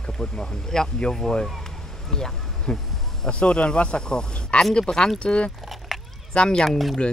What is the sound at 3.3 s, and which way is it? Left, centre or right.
Speech, left.